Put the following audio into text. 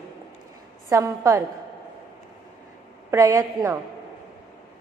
સંપર્ક, પ્રયત્ન.